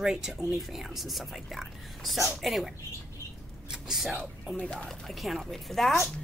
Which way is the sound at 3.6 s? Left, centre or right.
Centre.